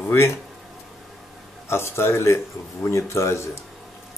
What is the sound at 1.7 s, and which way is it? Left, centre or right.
Speech, left.